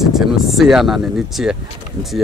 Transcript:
Tete no sei a na n'ani teɛ nti.